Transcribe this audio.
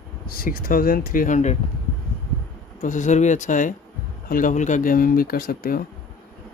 6300। Processor भी अच्छा है, हल्का फुल्का गेमिंग भी कर सकते हो।